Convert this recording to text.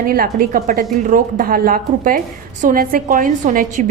लाकडी कपाटातील रोख 10 लाख रुपये, सोन्याचे कॉईन, सोन्याची.